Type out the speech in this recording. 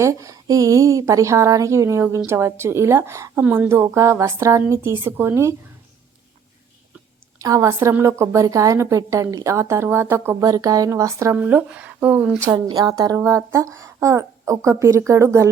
ఈ పరిహారానికి వినియోగించవచ్చు. ఇలా ముందు ఒక వస్త్రాన్ని తీసుకొని ఆ వస్త్రంలో కొబ్బరికాయను పెట్టండి. ఆ తర్వాత కొబ్బరికాయను వస్త్రంలో ఉంచండి. ఆ తర్వాత ఒక పిరికెడు.